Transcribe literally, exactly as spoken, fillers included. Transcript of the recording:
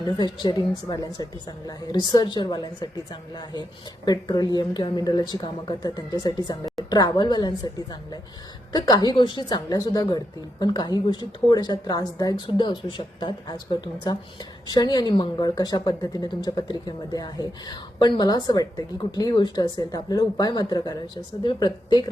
मॅन्युफॅक्चरिंगवाल्यांसाठी चांगलं आहे, रिसर्चरवाल्यांसाठी चांगलं आहे, पेट्रोलियम किंवा मिनरलची कामं करतात त्यांच्यासाठी चांगलं आहे, ट्रॅव्हलवाल्यांसाठी चांगलं आहे. तर काही गोष्टी चांगल्यासुद्धा घडतील, पण काही गोष्टी थोड्याशा त्रासदायकसुद्धा असू शकतात, ॲज पर तुमचा शनी आणि मंगळ कशा पद्धतीने तुमच्या पत्रिकेमध्ये आहे. पण मला असं वाटतं की कुठलीही गोष्ट असेल तर आपल्याला उपाय मात्र करायचे असतात. ते प्रत्येक.